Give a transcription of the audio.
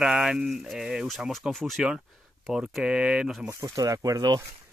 Usamos confusión porque nos hemos puesto de acuerdo.